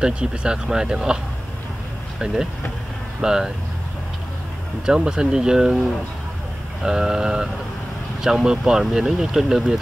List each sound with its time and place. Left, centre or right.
0.0 s speech: centre
4.8 s speech: centre